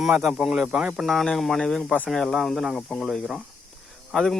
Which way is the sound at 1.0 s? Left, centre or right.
Centre.